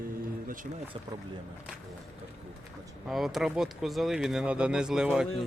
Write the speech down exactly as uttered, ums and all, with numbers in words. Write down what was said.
Починаються проблеми по катку. А отработку залив, і не треба не зливати.